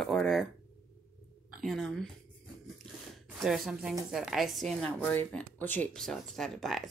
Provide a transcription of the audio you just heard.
Order. You know, there are some things that I seen that were cheap, so I decided to buy it.